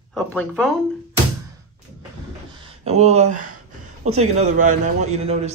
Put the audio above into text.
Helplink phone. And we'll take another ride, and I want you to notice